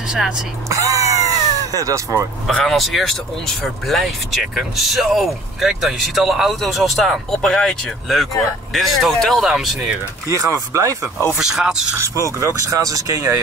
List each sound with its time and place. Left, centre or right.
0.7 s cat: right
2.4 s speech: centre
10.2 s speech: right
11.3 s speech: centre
12.3 s speech: right